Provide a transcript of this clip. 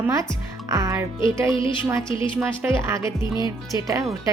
মাছ, আর এটা ইলিশ মাছ। ইলিশ মাছটা ওই আগের দিনের যেটা ওটা।